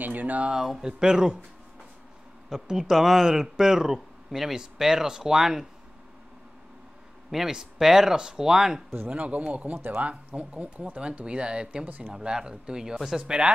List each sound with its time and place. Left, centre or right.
0.0 s speech: right
0.5 s speech: centre
2.5 s speech: centre
7.2 s speech: centre
9.1 s speech: right
11.8 s speech: right
12.1 s speech: centre